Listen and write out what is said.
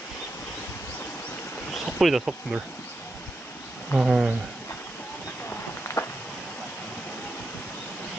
석불이다, 석불.